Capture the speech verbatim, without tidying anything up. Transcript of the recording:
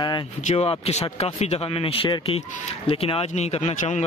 जो आपके साथ काफ़ी दफ़ा मैंने शेयर की, लेकिन आज नहीं करना चाहूँगा।